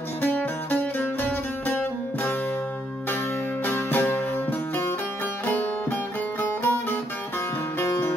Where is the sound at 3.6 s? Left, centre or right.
Left.